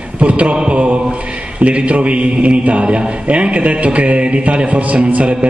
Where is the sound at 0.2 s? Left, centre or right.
Right.